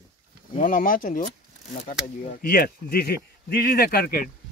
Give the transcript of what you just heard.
Unaona macho ndio unakata juu yake. Yes, this is the karkade.